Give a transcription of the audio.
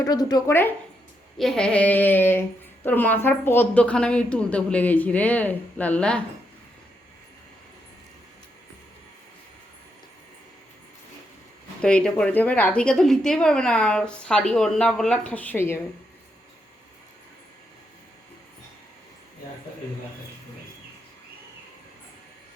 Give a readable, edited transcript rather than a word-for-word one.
ছোটো দুটো করে। এ হ্যাঁ, তোর মাথার পদ্মখানা আমি তুলতে ভুলে গেছি রে লাল্লা। তো এইটা করে দেবে, রাধিকা তো নিতেই পারবে না, শাড়ি ওড়না বললা ঠাস হয়ে যাবে। একটা।